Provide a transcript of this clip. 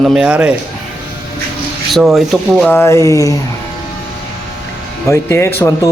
Na may-ari. So ito po ay OTX.